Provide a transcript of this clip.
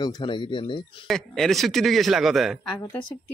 উঠা নাই কিন্তু এনেই। এনে চুক্তিটো কি আছিল আগতে? আগতে চুক্তি।